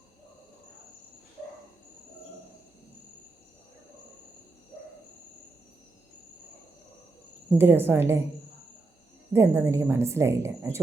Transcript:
എന്ത് രസമല്ലേ! ഇതെന്താണെന്ന് എനിക്ക് മനസ്സിലായില്ല.